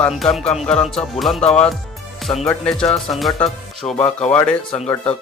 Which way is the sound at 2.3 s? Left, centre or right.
Left.